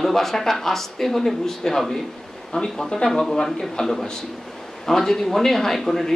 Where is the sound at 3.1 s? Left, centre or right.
Centre.